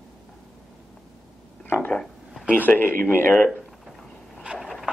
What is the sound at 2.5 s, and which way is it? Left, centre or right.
Speech, left.